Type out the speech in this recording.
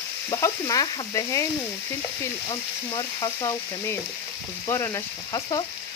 بحط معاه حبهان وفلفل اسمر حصى، وكمان كزبره ناشفة حصى.